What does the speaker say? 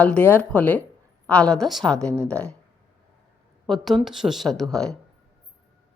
দেওয়ার ফলে আলাদা স্বাদ এনে দেয়, অত্যন্ত সুস্বাদু হয়।